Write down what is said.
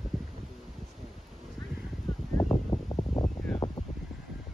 This thing.